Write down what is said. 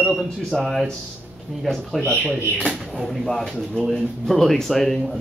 Open two sides. Giving you guys a play-by-play here. Opening box is really, really exciting.